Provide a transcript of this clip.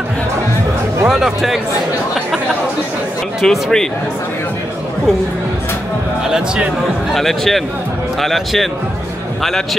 World of Tanks. 1, 2, 3. À la tienne. À la tienne. À la tienne. À la tienne.